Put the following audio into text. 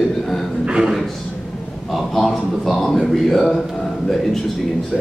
And hornets are part of the farm every year. They're interesting insects.